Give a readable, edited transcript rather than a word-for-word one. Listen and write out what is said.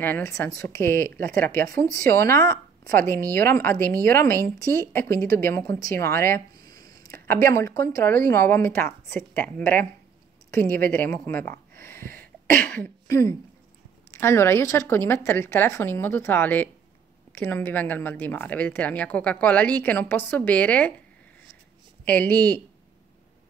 Nel senso che la terapia funziona, ha dei miglioramenti e quindi dobbiamo continuare. Abbiamo il controllo di nuovo a metà settembre, quindi vedremo come va. Allora, io cerco di mettere il telefono in modo tale che non vi venga il mal di mare. Vedete la mia Coca-Cola lì che non posso bere e lì.